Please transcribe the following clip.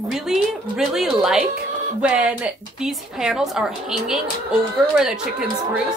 Really, really like when these panels are hanging over where the chickens roost.